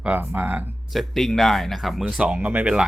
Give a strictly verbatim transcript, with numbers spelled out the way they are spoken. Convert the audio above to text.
ก็มา setting ได้นะครับ มือสองก็ไม่เป็นไร